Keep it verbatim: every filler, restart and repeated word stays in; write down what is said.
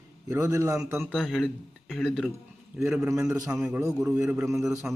ಇರೋದಿಲ್ಲ ಅಂತಂತ ಹೇಳಿದ್ ಹೇಳಿದರು ವೀರಬ್ರಹ್ಮೇಂದ್ರ ಸ್ವಾಮಿಗಳು, ಗುರು ವೀರಬ್ರಹ್ಮೇಂದ್ರ ಸ್ವಾಮಿ.